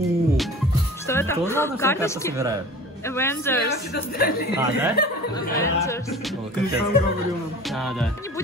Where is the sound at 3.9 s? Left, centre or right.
Left.